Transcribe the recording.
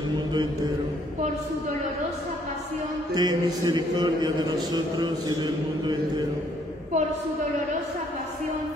Mundo entero. Por su dolorosa pasión. Ten misericordia de nosotros y del mundo entero. Por su dolorosa pasión.